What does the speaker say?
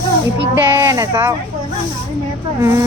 มีพริกแดงนะเจ้า